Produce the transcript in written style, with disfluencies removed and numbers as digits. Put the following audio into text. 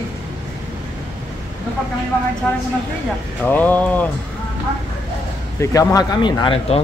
No, porque me iban a echar en una silla. Oh. Y que vamos a caminar entonces.